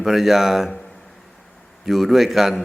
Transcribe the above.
ภรรยา อยู่ด้วยกัน